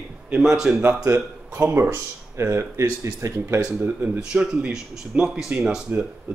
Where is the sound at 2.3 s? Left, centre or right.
Right.